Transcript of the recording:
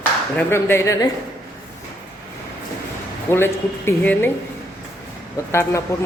Ram Ram ડાયરાને. College ખૂટતી હે નહીં અત્યારના પોરમાં.